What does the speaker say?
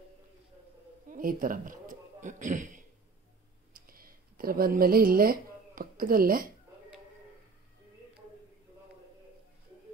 ಈ ಥರ ಬರುತ್ತೆ. ಈ ಥರ ಬಂದಮೇಲೆ ಇಲ್ಲೇ ಪಕ್ಕದಲ್ಲೇ.